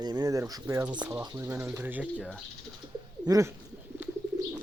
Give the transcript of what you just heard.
Yemin ederim şu beyazın salaklığı beni öldürecek ya. Yürü.